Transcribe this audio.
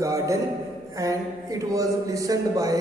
Garden, and it was listened by.